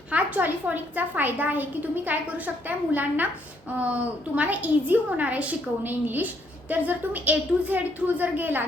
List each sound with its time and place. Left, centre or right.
0.1 s a woman's voice: right